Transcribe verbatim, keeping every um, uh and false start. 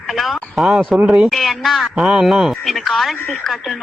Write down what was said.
Hello. ஆ, சொல்றி. டேய் அண்ணா. ஆ, என்ன? எனக்கு காலேஜ் ஃபீஸ் கட்டணும்.